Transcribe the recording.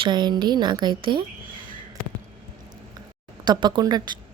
వచ్చాయండి నాకైతే. తప్పకుండా.